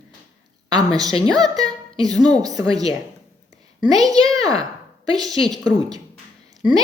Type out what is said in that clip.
А мишенята й знов своє. Не я, пищить круть. Не.